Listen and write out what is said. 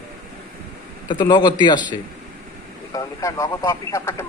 এটা তো নগদই আসছে। তাহলে স্যার নগদ অফিস আপনাকে।